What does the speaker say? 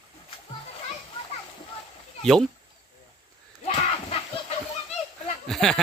Yon.